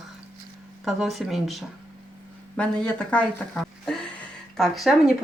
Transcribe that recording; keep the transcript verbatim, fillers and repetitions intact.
Та зовсім інша. У мене є така і така. Так, ще мені.